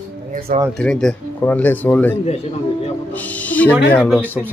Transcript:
ངའི་ཟ་ཁང་དེ་རིང་དེ་ཁོ་རང་སླེབས་སོང་ལེ། ཤེས་ཉ་ལོ་སོབ།